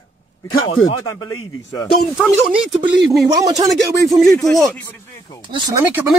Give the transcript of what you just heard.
Catford. Because I don't believe you, sir. Don't, fam, you don't need to believe me. Why am I trying to get away from you for what? Listen, let me.